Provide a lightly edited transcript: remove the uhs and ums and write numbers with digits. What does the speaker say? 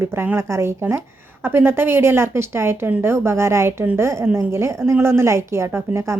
അഭിപ്രായങ്ങളൊക്കെ അറിയിക്കണേ. അപ്പോൾ ഇന്നത്തെ വീഡിയോ എല്ലാവർക്കും ഇഷ്ടമായിട്ടുണ്ട്, ഉപകാരമായിട്ടുണ്ട് എന്നെങ്കിൽ നിങ്ങളൊന്ന് ലൈക്ക് ചെയ്യുക കേട്ടോ. പിന്നെ.